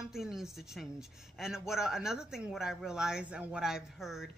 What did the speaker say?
Something needs to change. And another thing what I realized and what I've heard.